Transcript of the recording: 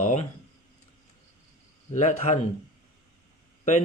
และท่าน เป็น